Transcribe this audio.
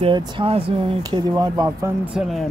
The Tasman Kitty White.